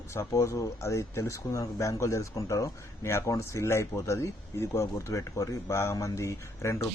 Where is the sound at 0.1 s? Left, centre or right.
Left.